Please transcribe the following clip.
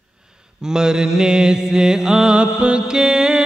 मरने से आपके।